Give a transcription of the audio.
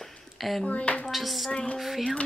Just not feeling.